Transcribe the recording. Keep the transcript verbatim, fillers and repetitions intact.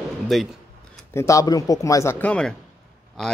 Deito. Tentar abrir um pouco mais a câmera.